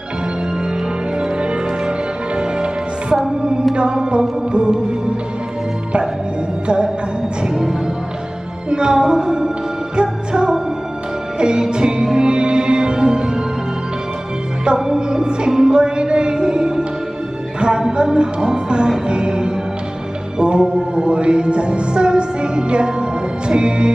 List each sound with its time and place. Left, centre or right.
1.4 s music: right
7.4 s music: centre
8.6 s music: right
14.6 s music: right